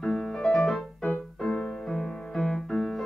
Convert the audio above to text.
(no speech)